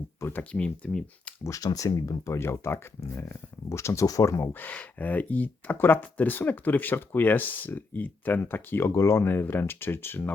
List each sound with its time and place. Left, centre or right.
0.2 s speech: left
0.5 s speech: centre
1.5 s speech: left
4.5 s speech: centre